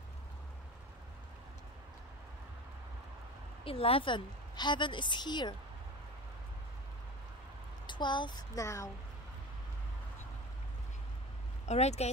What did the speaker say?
11. Heaven is here. 12 now. Alright guys.